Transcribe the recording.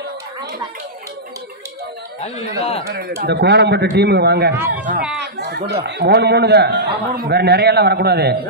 இந்த கோலம்பட்டு டீமுக்கு வாங்க. 3 3 தான், வேற நிறைய எல்லாம் வரக்கூடாது.